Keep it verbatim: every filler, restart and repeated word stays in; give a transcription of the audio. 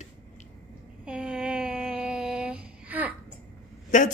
Uh, hot. That's